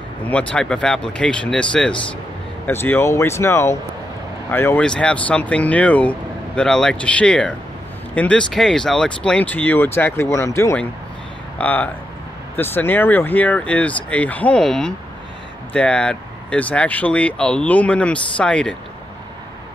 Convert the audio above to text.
And what type of application this is. As you always know, I always have something new that I like to share. In this case, I'll explain to you exactly what I'm doing. The scenario here is a home that is actually aluminum sided.